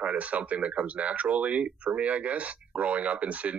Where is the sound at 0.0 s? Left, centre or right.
Right.